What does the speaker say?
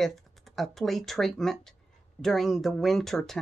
With a flea treatment during the winter time.